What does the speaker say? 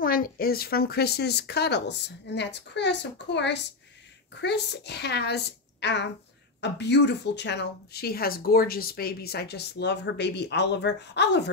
One is from Chris's Cuddles, and that's Chris, of course. Chris has a beautiful channel. She has gorgeous babies. I just love her baby Oliver. Oliver.